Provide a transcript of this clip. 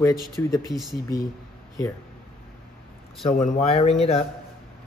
Switch to the PCB here. So when wiring it up,